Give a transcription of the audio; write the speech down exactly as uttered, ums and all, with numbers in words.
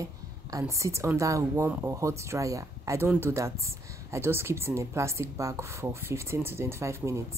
and sit under a warm or hot dryer. I don't do that. I just keep it in a plastic bag for fifteen to twenty-five minutes.